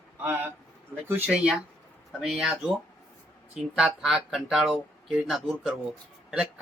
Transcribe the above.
લખ્યું છે અહીંયા, તમે અહીંયા જો, ચિંતા, થાક, કંટાળો કેવી રીતના દૂર કરવો, એટલે.